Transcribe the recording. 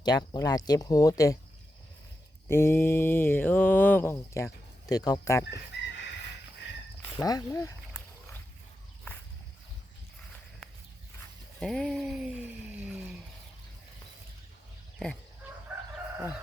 จักบักหลาเจ็บหูเต ตีโอ้บ่รู้จักถือเขากัด มามา เอ้ย